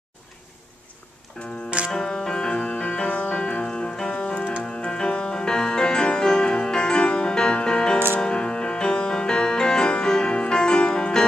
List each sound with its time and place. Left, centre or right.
1.4 s music: centre
4.2 s keyboard: left
4.6 s music: centre